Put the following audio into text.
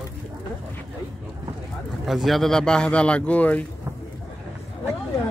Rapaziada da Barra da Lagoa aí.